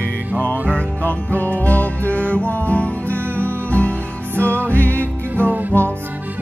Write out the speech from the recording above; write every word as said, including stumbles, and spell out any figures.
On earth Uncle Walter won't do, so he can go waltzing.